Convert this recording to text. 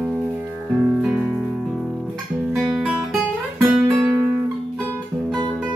(no speech)